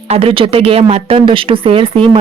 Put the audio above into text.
ಅದ್ರ ಜೊತೆಗೆ ಮತ್ತೊಂದಷ್ಟು ಸೇರಿಸಿ.